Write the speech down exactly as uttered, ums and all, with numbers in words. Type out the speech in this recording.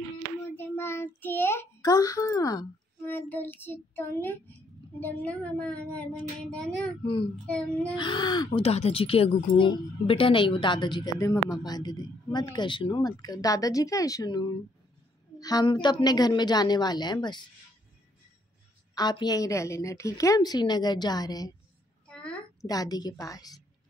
मुझे मारती है। कहाँ? जब ना हमारा घर बने था ना, हम्म। तब ना। वो दादाजी के गुगू बेटा नहीं, वो दादाजी का दे, मम्मा बात दे दे। मत कर सुनो, मत कर, दादाजी का है सुनो। हम तो अपने घर में जाने वाले हैं बस, आप यहीं रह लेना, ठीक है? हम श्रीनगर जा रहे हैं दादी के पास।